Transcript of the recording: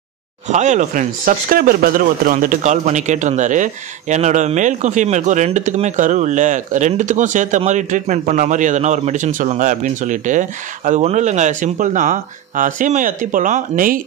Hi hello friends, subscriber brother ஒருத்தர் வந்துட்டு கால் பண்ணி கேட்டிருந்தாரு, என்னோடய மேலுக்கும் ஃபீமேலுக்கும் ரெண்டுத்துக்குமே கரு இல்லை, ரெண்டுத்துக்கும் சேர்த்த மாதிரி ட்ரீட்மெண்ட் பண்ணுற மாதிரி எதனா ஒரு மெடிசன் சொல்லுங்கள் அப்படின்னு சொல்லிட்டு. அது ஒன்றும் இல்லைங்க, சிம்பிள் தான். சீமை அத்திப்பழம், நெய்.